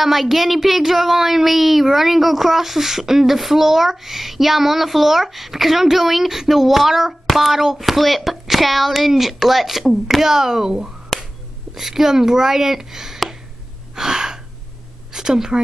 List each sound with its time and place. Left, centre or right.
0.0 s speech: centre
10.2 s speech: centre
13.9 s gasp: centre
15.1 s speech: centre